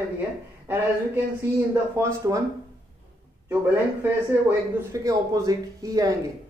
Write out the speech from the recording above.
दिया है। And as you can see in the first one, जो ब्लैंक फेस है वो एक दूसरे के ऑपोजिट ही आएंगे।